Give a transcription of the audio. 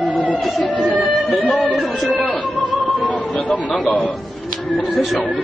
本番はどうせ後ろからなんでしょ。じゃあ多分なんか、フォトセッション。